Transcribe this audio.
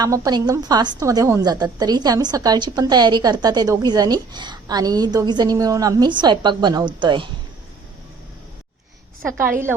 कामं पण एकदम फास्टमध्ये होऊन जातात. तरी इथे आम्ही सकाळची पण तयारी करतात आहे दोघीजणी आणि दोघीजणी मिळून आम्ही स्वयंपाक बनवतोय सकाळी.